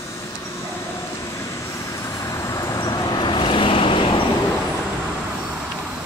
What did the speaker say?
(no speech)